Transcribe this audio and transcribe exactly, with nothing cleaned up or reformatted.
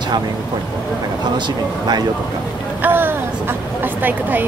チャーミングポイント、なんか楽しみの内容とか。あーあ、明日行く台。